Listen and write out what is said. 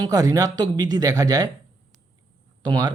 ঋণাত্মক বৃদ্ধি দেখা যায় তোমার।